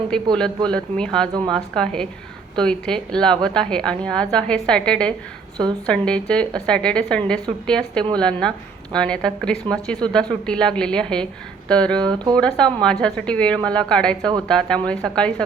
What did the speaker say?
ते बोलत बोलत मी हा जो मास्क आहे तो इथे लावत आहे. आणि आज आहे Saturday, so Saturday Sunday सुट्टी असते मुलांना आणि आता क्रिसमसची सुद्धा सुट्टी लागलेली आहे. तर थोडासा माझ्यासाठी वेळ मला काढायचा होता, त्यामुळे सकाळी.